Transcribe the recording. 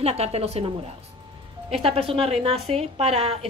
La carta de los enamorados. Esta persona renace para